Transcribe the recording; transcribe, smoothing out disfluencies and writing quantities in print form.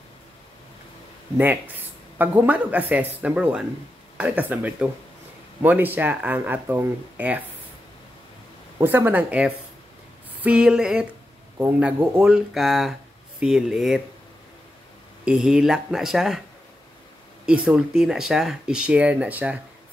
Next, pag human og assess number 1, alitas number 2. Mo ni siya ang atong F. Unsa man ang F? Feel it. Kung naguol ka, feel it. Ihilak na siya. Isulti na siya. I-share na siya.